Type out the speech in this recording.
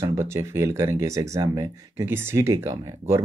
बच्चे फेल करेंगे इस एग्ज़ाम में, क्योंकि सीटें कम है। गवर्नमेंट।